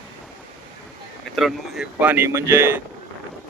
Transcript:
मित्रांनो, हे पाणी म्हणजे.